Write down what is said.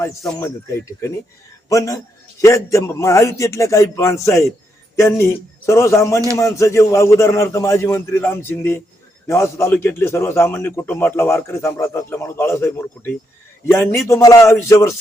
संबंधित काही ठिकाणी, पण हे महायुतीतल्या काही माणसं आहेत, त्यांनी सर्वसामान्य माणसं जे उदाहरणार्थ माजी मंत्री राम शिंदे, नेवासा तालुक्यातले सर्वसामान्य कुटुंबातला वारकरी संप्रदायातला माणूस बाळासाहेब मुरकुटे यांनी तुम्हाला आयुष्यभर.